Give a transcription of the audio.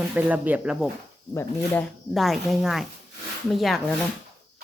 มันเป็นระเบียบระบบแบบนี้ได้ง่าย ๆ ไม่ยากแล้วนะ